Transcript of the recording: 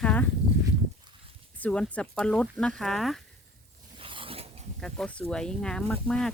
คะ สวนสับปะรดนะคะ ก็สวยงามมากๆ